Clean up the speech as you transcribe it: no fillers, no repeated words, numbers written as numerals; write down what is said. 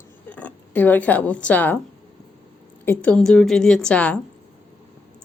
এবার খাবো চা, এই তন্দুরি রুটি দিয়ে চা।